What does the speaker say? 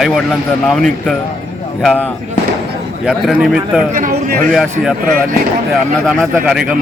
आईवडिलांचं नाव निघतं. ह्या यात्रेनिमित्त भव्य अशी यात्रा झाली. तिथे अन्नदानाचा कार्यक्रम.